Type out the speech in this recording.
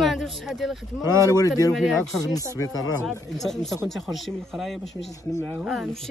ما عندوش شحال ديال الخدمة. راه الوالد ديالو فين عاد خرج من السبيطار راه. انت كنتي خرجتي من القراية باش مشيتي تخدم معاهم؟ آه. مشيت.